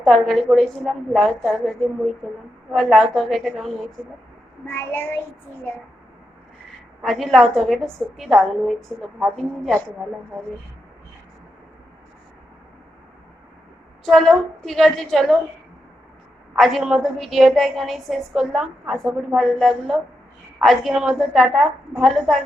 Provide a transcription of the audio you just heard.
তরকারি করেছিলাম, লাউয়ের তরকারি দিয়ে মুড়ি খেলাম। এবার লাউ তরকারিটা কেমন হয়েছিল? ভালো হয়েছিল। আজকে লাউ তরকারিটা সত্যি দারুণ হয়েছিল, ভাবিনি যে এত ভালো হবে। চলো ঠিক আছে, চলো আজকের মতো ভিডিওটা এখানেই শেষ করলাম। আশা করি ভালো লাগলো। আজকের মতো টাটা, ভালো থাকবে।